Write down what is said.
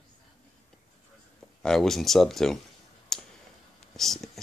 I wasn't subbed to.